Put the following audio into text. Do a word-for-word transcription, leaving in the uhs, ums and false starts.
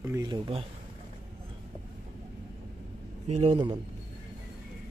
Umilaw ba? Umilaw naman.